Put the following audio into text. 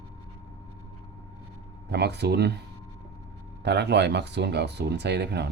ถ้ามักศูนย์ ถ้าหลักร้อยมักศูนย์ก็เอาศูนย์ใส่ได้พี่น้อง